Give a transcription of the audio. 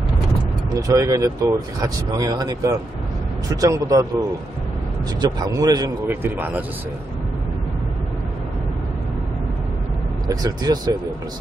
근데 저희가 이제 또 이렇게 같이 병행하니까 출장보다도 직접 방문해주는 고객들이 많아졌어요. 엑셀 뛰셨어야 돼요, 벌써.